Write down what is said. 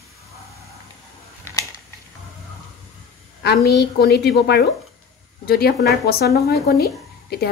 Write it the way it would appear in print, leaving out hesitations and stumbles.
আমি কণী দিব পাৰোঁ। যদি আপোনাৰ পচন্দ নহয় কণী, তেতিয়াহ'লে।